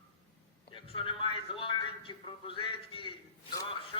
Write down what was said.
Якщо немає зауважень чи пропозицій до